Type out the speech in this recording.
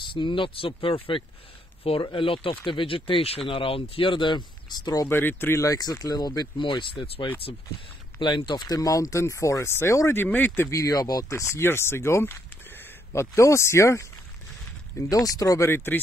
Not so perfect for a lot of the vegetation around here. The strawberry tree likes it a little bit moist. That's why it's a plant of the mountain forest. I already made the video about this years ago, but those here, in those strawberry trees,